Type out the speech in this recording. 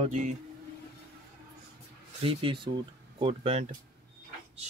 جی، 3 piece suit, coat pant.